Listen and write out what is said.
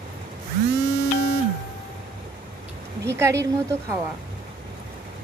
ভিখারির মতো খাওয়া।